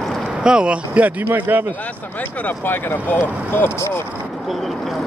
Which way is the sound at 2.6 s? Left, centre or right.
Left.